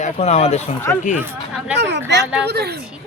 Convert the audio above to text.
এখন আমাদের সংসার কি? আমরা এখন খাওয়া দাওয়া করছি।